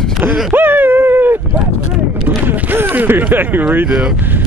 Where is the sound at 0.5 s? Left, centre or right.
Right.